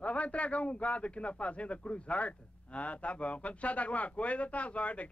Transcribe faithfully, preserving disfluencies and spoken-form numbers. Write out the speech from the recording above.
Ela vai entregar um gado aqui na fazenda Cruz Alta. Ah, tá bom. Quando precisar de alguma coisa, tá as ordens aqui.